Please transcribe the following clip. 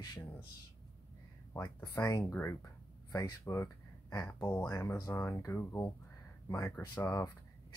Like the FAANG Group, Facebook, Apple, Amazon, Google, Microsoft,